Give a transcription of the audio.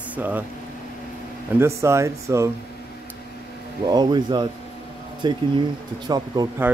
On this side, so we're always taking you to tropical paradise.